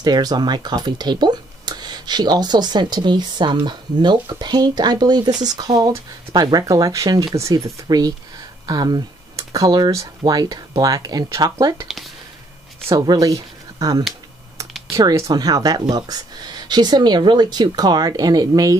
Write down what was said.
Upstairs on my coffee table. She also sent to me some milk paint, I believe this is called. It's by Recollections. You can see the three colors, white, black, and chocolate. So really curious on how that looks. She sent me a really cute card, and it made